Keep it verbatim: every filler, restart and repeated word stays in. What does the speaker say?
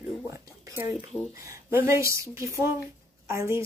Blue one, Perry Pooh. But before I leave.